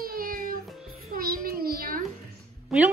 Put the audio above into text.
We don't